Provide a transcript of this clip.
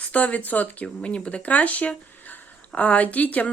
100% мені буде краще. А дітям.